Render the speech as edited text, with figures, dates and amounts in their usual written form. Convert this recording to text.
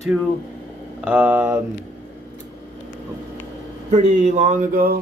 2 pretty long ago.